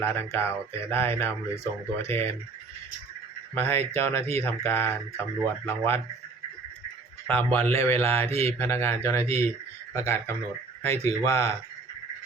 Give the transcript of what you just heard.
ลาดังกล่าว แต่ได้นำหรือส่งตัวแทน มาให้เจ้าหน้าที่ทำการสำรวจรังวัด ตามวันและเวลาที่พนักงานเจ้าหน้าที่ประกาศกำหนด ให้ถือว่า